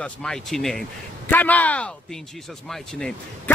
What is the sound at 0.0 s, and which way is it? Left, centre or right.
Speech, centre.